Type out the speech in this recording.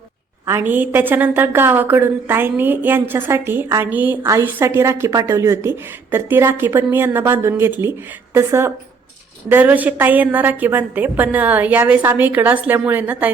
आणि त्याच्यानंतर गावाकडून ताईंनी यांच्यासाठी आणि आयुषसाठी राखी पाठवली होती, तर ती राखी पण मी यांना बांधून घेतली. तसं दरवर्षी ताई यांना राखी बांधते, पण यावेळेस आम्ही इकडं असल्यामुळे ना ताई.